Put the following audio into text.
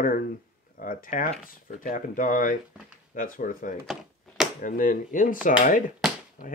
Modern taps for tap and die, that sort of thing. And then inside, I